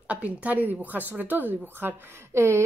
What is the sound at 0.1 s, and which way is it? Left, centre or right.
A woman's voice, right.